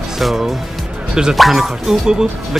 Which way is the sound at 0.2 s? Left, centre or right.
Centre.